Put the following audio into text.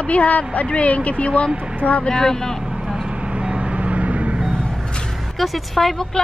You have a drink if you want to have a drink. No. Because it's 5 o'clock.